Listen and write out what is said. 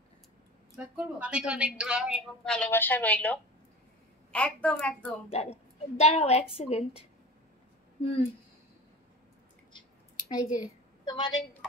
Back করবো। অনেক অনেক দোয়া এবং ভালোবাসা রইলো। একদম একদম। দাঁড়াও এক সেকেন্ড। এই যে তোমার এই।